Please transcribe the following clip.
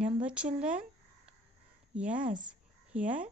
Number, children? Yes, here.